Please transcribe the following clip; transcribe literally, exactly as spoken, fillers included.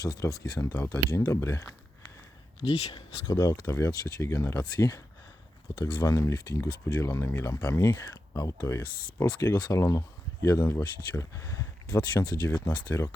Ostrowski, Senta Auta, dzień dobry. Dziś Skoda Octavia trzeciej generacji po tak zwanym liftingu z podzielonymi lampami. Auto jest z polskiego salonu, jeden właściciel, dwa tysiące dziewiętnasty rok.